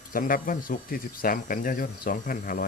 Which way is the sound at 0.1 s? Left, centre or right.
Left.